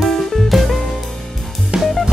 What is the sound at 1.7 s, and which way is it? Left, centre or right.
Music, right.